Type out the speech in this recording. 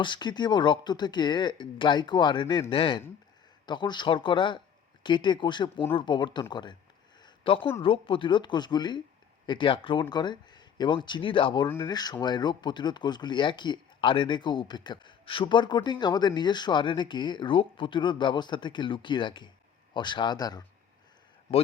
সংস্কৃতি এবং রক্ত থেকে গ্লাইকো আরএনএ নেন, তখন শর্করা কেটে কোষে পুনর্প্রবর্তন করেন। তখন রোগ প্রতিরোধ কোষগুলি এটি আক্রমণ করে এবং চিনির আবরণের সময় রোগ প্রতিরোধ কোষগুলি একই আরএনএকেও উপেক্ষা। সুপারকোটিং আমাদের নিজস্ব আরএনএকে রোগ প্রতিরোধ ব্যবস্থা থেকে লুকিয়ে রাখে। অসাধারণ।